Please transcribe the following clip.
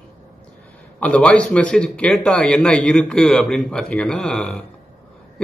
அந்த voice message கேட்டால் என்ன இருக்குது அப்படின்னு பார்த்தீங்கன்னா,